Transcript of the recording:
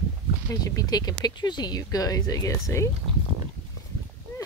I should be taking pictures of you guys, I guess, eh?